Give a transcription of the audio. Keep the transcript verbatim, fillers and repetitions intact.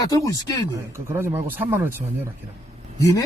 들고 있을게 형님. 그, 그러지 말고 삼만 원어치만 열라 기라. 얘네?